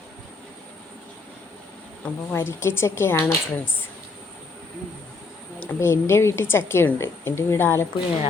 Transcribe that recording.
അപ്പോൾ വരിക്കച്ചക്കയാണ് ഫ്രണ്ട്സ്. അപ്പോൾ എന്റെ വീട്ടിൽ ചക്കയുണ്ട്. എന്റെ വീട് ആലപ്പുഴയാണ്.